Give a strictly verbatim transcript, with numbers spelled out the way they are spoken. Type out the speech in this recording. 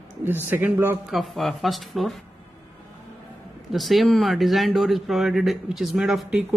This is second block of uh, first floor. The same uh, design door is provided, which is made of teak wood.